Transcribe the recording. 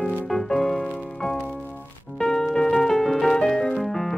(no speech)